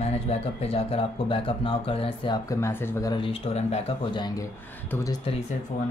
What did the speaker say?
Manage backup पे जाकर आपको बैकअप now कर देना, इससे आपके मैसेज वगैरह restore and backup हो जाएंगे। तो कुछ इस तरीके से फ़ोन।